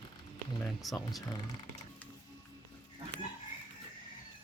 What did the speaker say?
ทองแดงสองชั้น